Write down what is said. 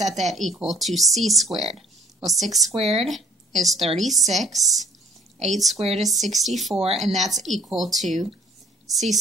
Set that equal to c squared. Well, 6 squared is 36, 8 squared is 64, and that's equal to c.